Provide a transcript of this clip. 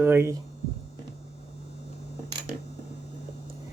ย